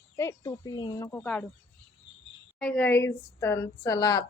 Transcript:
ते टोपी नको काढू. हाय गाईज, तर चला.